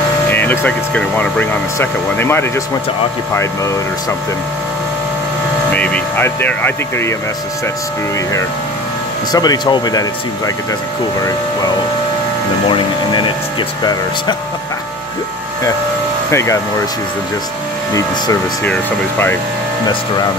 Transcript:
And it looks like it's going to want to bring on the second one. They might have just went to occupied mode or something. Maybe. I think their EMS is set screwy here. And somebody told me that it seems like it doesn't cool very well in the morning, and then it gets better. So they got more issues than just needing service here. Somebody's probably messed around.